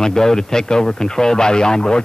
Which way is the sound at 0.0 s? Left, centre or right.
Centre.